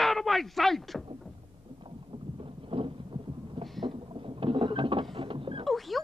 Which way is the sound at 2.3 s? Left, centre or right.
Right.